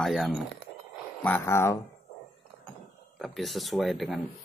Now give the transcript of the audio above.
Lumayan mahal, tapi sesuai dengan.